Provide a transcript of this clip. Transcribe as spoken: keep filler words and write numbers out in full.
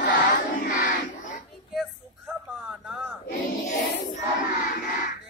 ఎనికే సుఖమాన.